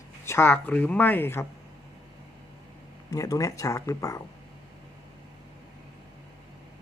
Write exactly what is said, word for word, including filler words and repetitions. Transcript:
ฉากหรือไม่ครับ เนี่ยตรงเนี้ยฉากหรือเปล่า